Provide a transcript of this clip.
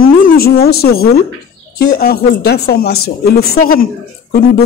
Nous, nous jouons ce rôle qui est un rôle d'information. Et le forum que nous